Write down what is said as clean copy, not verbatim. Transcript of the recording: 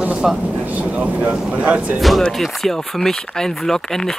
Ja, stimmt auch wieder. Man hört's ja So Leute, jetzt hier auch für mich ein Vlog endlich.